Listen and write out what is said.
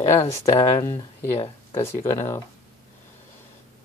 Else than here, because you're gonna.